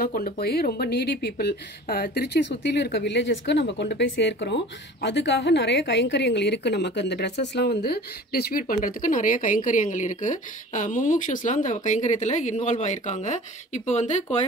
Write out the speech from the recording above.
கொண்டு போய் ரொம்ப நீடி பீப்புள் திருச்சி சுற்றிலும் இருக்க வில்லேஜஸ்க்கு நம்ம கொண்டு போய் சேர்க்கிறோம். அதுக்காக நிறைய கைங்கரியங்கள் இருக்குது. நமக்கு இந்த ட்ரெஸ்ஸஸ்லாம் வந்து டிஸ்ட்ரிபியூட் பண்ணுறதுக்கு நிறைய கைங்கரியங்கள் இருக்குது. முமுக்ஷுஸ்லாம் அந்த கைங்கரியத்தில் இன்வால்வ் ஆயிருக்காங்க. இப்போ வந்து.